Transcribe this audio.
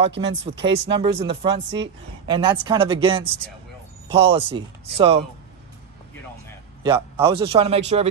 Documents with case numbers in the front seat, and that's kind of against policy. So, get on that. Yeah, I was just trying to make sure everything.